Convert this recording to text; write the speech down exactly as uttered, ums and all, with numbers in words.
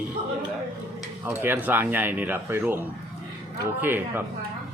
เอาแขนสร้างใหญ่นี่แหละไปร่วง โอเคครับ